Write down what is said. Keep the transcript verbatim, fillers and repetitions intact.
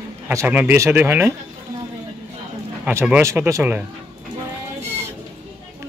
আচ্ছা, আপনার বিয়ে শাদী হয় নাই? না ভাইয়া। আচ্ছা, বয়স কত চলে? বয়স।